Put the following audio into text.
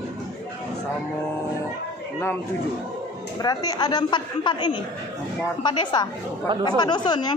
Sama 6, 7. Berarti ada empat ini? Empat desa? Empat dusun. Empat dusun yang